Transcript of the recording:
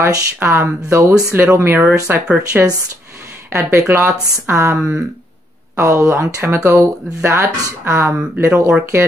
Those little mirrors I purchased at Big Lots a long time ago, that little orchid.